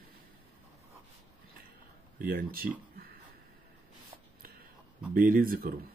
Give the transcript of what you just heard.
यांची बेरीज करू.